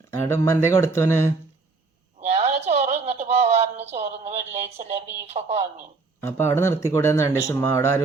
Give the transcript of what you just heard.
അവിടെ ഉമ്മ എന്തേ കൊടുത്തോന്? ഞാൻ ചോറ് തിന്നിട്ട് പോവാറുണ്ട്. ചോറുന്ന് വെള്ളിയാഴ്ച ബീഫൊക്കെ വാങ്ങി. അപ്പൊ അവിടെ നിർത്തിക്കൂടെ 2 ദിവസം ഉമ്മ അവിടെ ആരും.